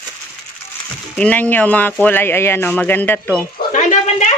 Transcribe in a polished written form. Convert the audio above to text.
Tingnan nyo mga kulay. Ayan oh, maganda to. Saan daw banda?